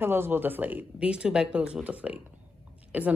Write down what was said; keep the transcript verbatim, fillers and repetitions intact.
Pillows will deflate. These two back pillows will deflate. It's